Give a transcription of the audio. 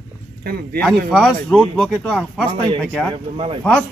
Ani first road blockade o ang first time phaikha. First.